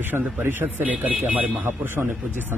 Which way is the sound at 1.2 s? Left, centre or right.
Centre.